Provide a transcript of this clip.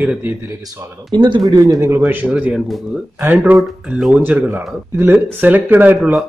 അധ്യായത്തിലേക്ക് സ്വാഗതം. ഇന്നത്തെ വീഡിയോ ഞാൻ നിങ്ങളുമായി ഷെയർ ചെയ്യാൻ പോകുന്നത് ആൻഡ്രോയിഡ് ലോഞ്ചറുകളാണ്. ഇതിൽ സെലക്ടഡ് ആയിട്ടുള്ള